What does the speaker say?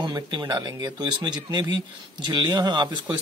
हम मिट्टी में डालेंगे। तो इसमें जितने भी झिल्लियां हैं आप इसको इस